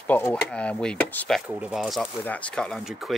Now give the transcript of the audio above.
Bottle, and we spec all of ours up with that. It's a couple hundred quid.